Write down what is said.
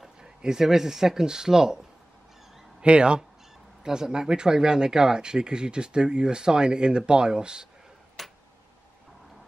Is there is a second slot here. Doesn't matter which way round they go actually, because you assign it in the BIOS.